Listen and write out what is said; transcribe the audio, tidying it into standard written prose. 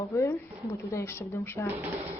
Bo tutaj jeszcze będę musiała.